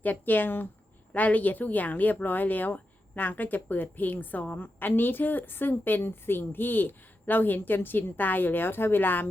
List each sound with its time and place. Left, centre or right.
0.0 s speech: left